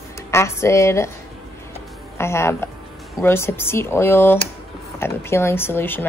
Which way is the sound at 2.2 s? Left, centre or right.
Centre.